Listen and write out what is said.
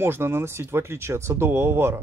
Можно наносить, в отличие от садового вара,